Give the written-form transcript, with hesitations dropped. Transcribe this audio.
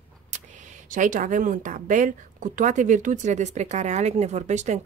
Și aici avem un tabel cu toate virtuțile despre care Alec ne vorbește în